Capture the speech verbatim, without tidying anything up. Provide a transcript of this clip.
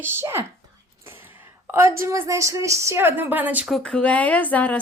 Ще. Отже, ми знайшли ще одну баночку клею. Зараз.